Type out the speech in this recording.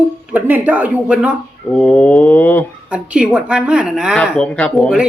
เพิ่นเน้นแต่อายุเพิ่นเนาะ โอ้ อันที่งวดผ่านมาน่ะนะ ครับผม ครับผม ปู่ก็เลย